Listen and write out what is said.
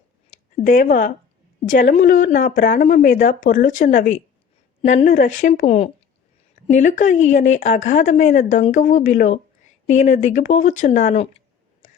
దేవా, జలములు నా ప్రాణము మీద పొర్లుచున్నవి, నన్ను రక్షింపుము. నిలుక ఇయ్యని అగాధమైన దొంగ ఊబిలో నేను దిగిపోవుచున్నాను.